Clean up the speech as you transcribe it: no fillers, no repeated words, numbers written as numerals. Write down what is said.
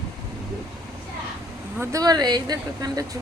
হতে পারে, এই দেখো এখানটা।